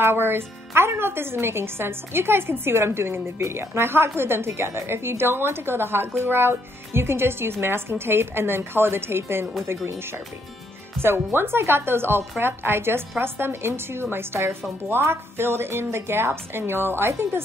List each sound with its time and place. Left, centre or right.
0.0 s a woman's voice: right